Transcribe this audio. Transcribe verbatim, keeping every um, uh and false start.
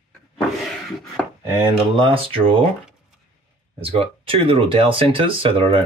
And the last drawer has got two little dowel centers so that I don't